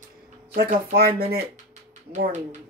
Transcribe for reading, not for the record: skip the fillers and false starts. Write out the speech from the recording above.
It's like a 5-minute warning.